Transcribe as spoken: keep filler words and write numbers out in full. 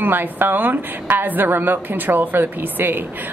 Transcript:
My phone as the remote control for the P C.